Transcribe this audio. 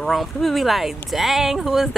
Room. People be like, dang, who is